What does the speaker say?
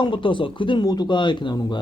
붙어서 그들 모두가 이렇게 나오는 거야.